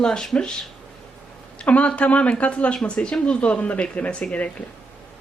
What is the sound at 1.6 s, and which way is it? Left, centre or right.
Speech, left.